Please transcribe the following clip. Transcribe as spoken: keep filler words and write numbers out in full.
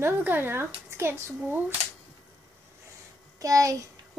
Another go now. It's against the walls. Okay.